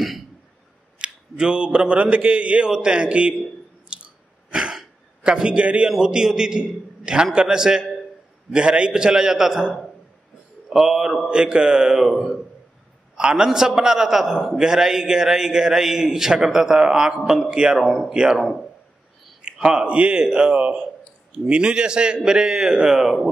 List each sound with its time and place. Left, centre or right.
0.9 s a man's voice: right
3.9 s a sound: centre
5.9 s a man's voice: centre
12.1 s a man's voice: centre
13.1 s a man's voice: centre
17.2 s a man's voice: centre
17.5 s a man's voice: centre